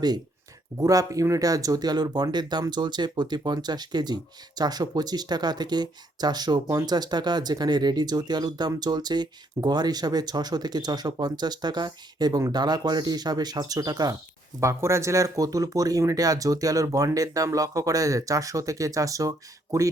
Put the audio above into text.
গুড়াপ ইউনিটে আজ জ্যোতি আলুর বন্ডের দাম চলছে প্রতি 50 কেজি 425 টাকা থেকে 450 টাকা, যেখানে রেডি জ্যোতি আলুর দাম চলছে গড় হিসাবে 600 থেকে 650 টাকা এবং ডালা কোয়ালিটি হিসাবে 700 টাকা। বাঁকুড়া জেলার কোতুলপুর ইউনিটে আজ জ্যোতি আলুর বন্ডের দাম লক্ষ্য করা যায় 400 থেকে 420।